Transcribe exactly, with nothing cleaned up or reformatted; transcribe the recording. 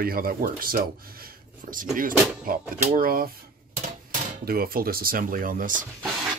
You how that works. So first thing you do is pop the door off. We'll do a full disassembly on this.